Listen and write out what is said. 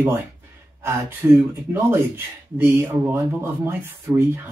To acknowledge the arrival of my 300.